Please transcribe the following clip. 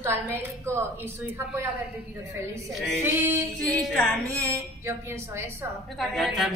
Al médico y su hija puede haber vivido felices. Sí, sí, también. Yo pienso eso. Yo también.